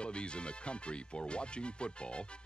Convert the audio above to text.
Facilities in the country for watching football.